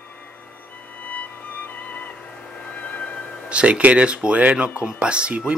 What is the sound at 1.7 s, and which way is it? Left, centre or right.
Music, left.